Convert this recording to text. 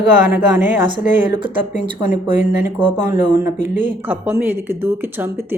అనగానే అసలే ఎలుక తప్పించుకొని పోయిందని కోపంలో ఉన్న పిల్లి కప్ప మీదికి దూకి చంపి.